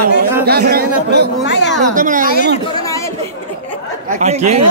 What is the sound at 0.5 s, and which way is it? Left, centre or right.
Speech, right.